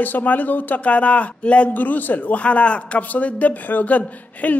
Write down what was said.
Soomaalida u taqaanaa Land Cruiser, waxaana qabsaday dab xoogan xilli.